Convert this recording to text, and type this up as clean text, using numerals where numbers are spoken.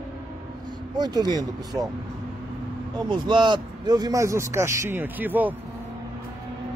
Muito lindo, pessoal. Vamos lá. Eu vi mais uns cachinhos aqui, vou.